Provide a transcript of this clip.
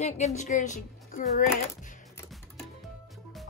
Can't get as great as a grip.